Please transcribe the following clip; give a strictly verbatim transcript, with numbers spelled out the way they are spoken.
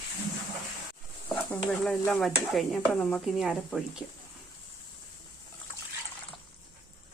അപ്പം വെള്ളമെല്ലാം വറ്റിക്കഴിഞ്ഞപ്പോൾ നമുക്കിനി അരപ്പൊഴിക്കാം.